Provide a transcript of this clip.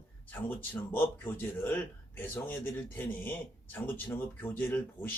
장구치는 법 교재를 배송해 드릴 테니 장구치는 법 교재를 보시.